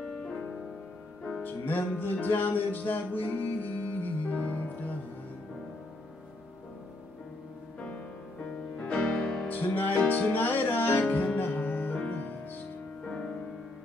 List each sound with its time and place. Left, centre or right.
0.0 s music: centre
1.4 s music: left
8.7 s music: centre
9.8 s music: left